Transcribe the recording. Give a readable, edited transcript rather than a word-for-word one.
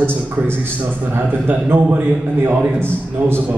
Of crazy stuff that happened that nobody in the audience knows about.